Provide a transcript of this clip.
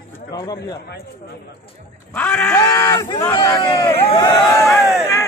राम राम भैया। भारत।